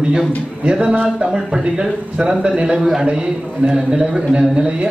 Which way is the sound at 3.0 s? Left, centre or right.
Right.